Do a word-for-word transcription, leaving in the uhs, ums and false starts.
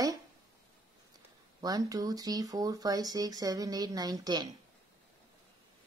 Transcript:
One, two, three, four, five, six, seven, eight, nine, ten.